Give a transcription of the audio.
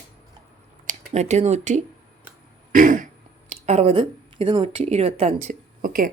മറ്റേ 160, ഇത് 125. ഓക്കെ.